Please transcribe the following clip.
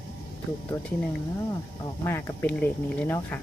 ธูปตัวที่หนึ่งเนาะออกมาก็เป็นเลขนี้เลยเนาะค่ะ